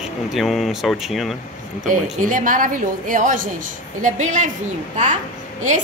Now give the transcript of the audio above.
Não tem um saltinho, né? Um tamanquinho. Ele é maravilhoso. Ó, gente, ele é bem levinho, tá? Esse